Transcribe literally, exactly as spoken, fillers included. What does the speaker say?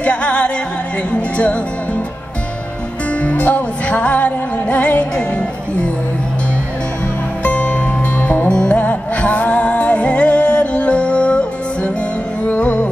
Got anything done. Always hiding in anger and fear. On that high and lonesome road.